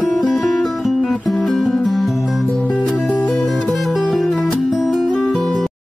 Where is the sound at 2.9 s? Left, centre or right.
Left.